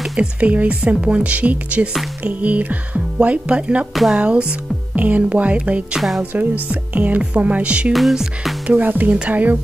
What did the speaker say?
It's very simple and chic, just a white button-up blouse and wide leg trousers. And for my shoes, throughout the entire